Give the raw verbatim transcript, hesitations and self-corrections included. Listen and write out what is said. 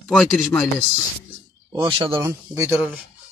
পঁয়ত্রিশ মাইলেজ। অসাধারণ ভিতরের।